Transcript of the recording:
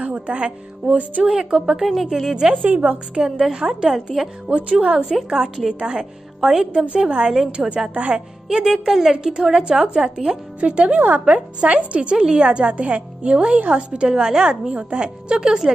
होता है। वो उस चूहे को पकड़ने के लिए जैसे ही बॉक्स के अंदर हाथ डालती है, वो चूहा उसे काट लेता है और एकदम से वायलेंट हो जाता है। ये देखकर लड़की थोड़ा चौंक जाती है। फिर तभी वहाँ पर साइंस टीचर ली आ जाते हैं। ये वही हॉस्पिटल वाला आदमी होता है जो कि उस